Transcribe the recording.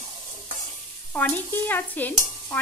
অনেকেই আছেন।